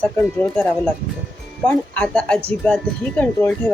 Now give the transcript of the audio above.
Control करावा लागतो, पण आता अजिबातही कंट्रोल ठेवा.